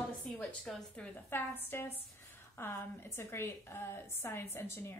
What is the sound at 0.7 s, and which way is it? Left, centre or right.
Speech, centre.